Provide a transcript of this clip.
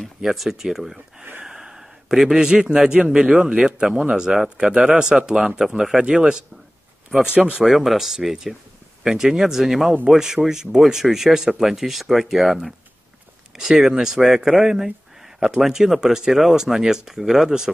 Я цитирую. Приблизительно 1 миллион лет тому назад, когда раса атлантов находилась во всем своем расцвете, континент занимал большую часть Атлантического океана. Северной своей окраиной Атлантида простиралась на несколько градусов.